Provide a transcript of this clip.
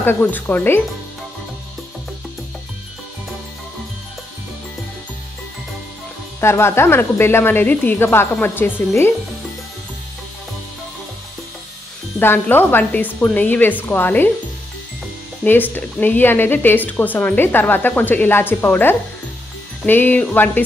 పక్కకు ఉంచుకోండి. తర్వాత మనకు బెల్లం అనేది తీగ పాకం వచ్చేసింది. దాంట్లో 1 టీ స్పూన్ నెయ్యి వేసుకోవాలి. నెయ్యి అనేది టేస్ట్ కోసం అండి. తర్వాత కొంచెం ఇలాచీ పౌడర్, నెయ్యి 1 టీ